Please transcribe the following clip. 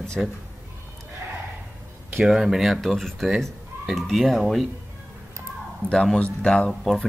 Quiero dar la bienvenida a todos ustedes. El día de hoy damos dado por